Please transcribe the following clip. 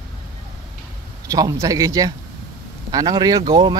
ចំស្អីគេចេះអាហ្នឹង real goal.